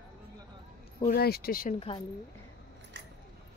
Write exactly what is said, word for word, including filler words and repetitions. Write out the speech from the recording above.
पूरा स्टेशन खाली है।